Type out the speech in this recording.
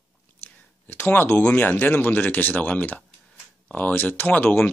통화 녹음이 안 되는 분들이 계시다고 합니다. 이제 통화 녹음.